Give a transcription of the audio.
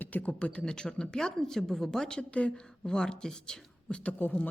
Піти купити на Чорну п'ятницю, бо ви бачите вартість ось такого.